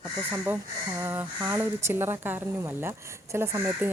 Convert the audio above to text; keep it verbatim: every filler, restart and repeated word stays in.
അപ്പോൾ സംഭവം ആളൊരു ചില്ലറക്കാരനുമല്ല. ചില സമയത്ത്.